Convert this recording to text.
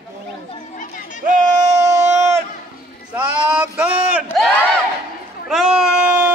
सावधान।